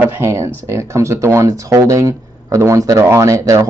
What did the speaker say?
Of hands. It comes with the one it's holding, or the ones that are on it that are